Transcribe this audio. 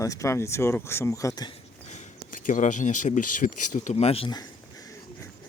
Але справді цього року самокати, таке враження, ще більш швидкість тут обмежена.